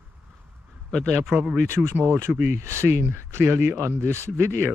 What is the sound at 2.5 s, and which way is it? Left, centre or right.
Speech, right.